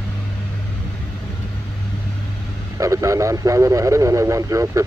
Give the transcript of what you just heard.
Havoc 99, fly runway heading, runway 10, clear.